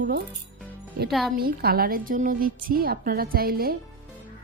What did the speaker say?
গুঁড়ো। এটা আমি কালারের জন্য দিচ্ছি, আপনারা চাইলে।